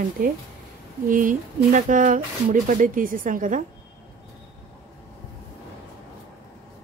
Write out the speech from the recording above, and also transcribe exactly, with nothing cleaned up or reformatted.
అంటే ఈ ఇందాక ముడిపడ్డ తీసేసాం కదా.